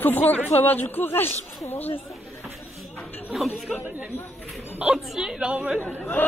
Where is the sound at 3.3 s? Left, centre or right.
Centre.